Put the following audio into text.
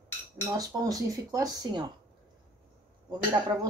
Nosso pãozinho ficou assim, ó. Vou virar pra